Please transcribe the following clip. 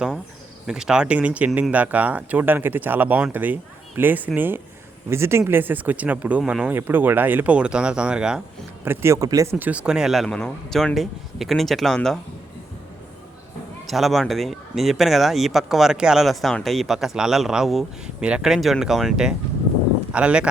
మీకు స్టార్టింగ్ నుంచి ఎండింగ్ దాకా చూడడానికి అయితే చాలా బాగుంటుంది. ప్లేస్ని విజిటింగ్ ప్లేసెస్కి వచ్చినప్పుడు మనం ఎప్పుడు కూడా వెళ్ళిపోకూడదు తొందర తొందరగా. ప్రతి ఒక్క ప్లేస్ని చూసుకొని వెళ్ళాలి మనం. చూడండి ఇక్కడి నుంచి ఎట్లా ఉందో, చాలా బాగుంటుంది. నేను చెప్పాను కదా, ఈ పక్క వరకే అలలు వస్తూ ఉంటాయి, ఈ పక్క అసలు అలలు రావు. మీరు ఎక్కడైనా చూడండి కావాలంటే అలలే.